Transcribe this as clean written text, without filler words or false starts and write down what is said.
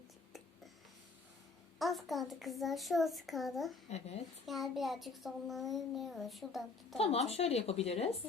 Az kaldı kızlar. Şurası kaldı. Evet. Yani birazcık zorlanıyor. Şuradan tutalım. Tamam, şöyle yapabiliriz.